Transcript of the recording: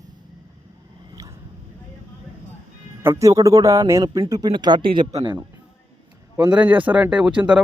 ప్రతి ఒక్కటి కూడా నేను pin to pin clarity చెప్తాను నేను. కొందరు ఏం చేస్తారంటే వచ్చిన తర్వాత.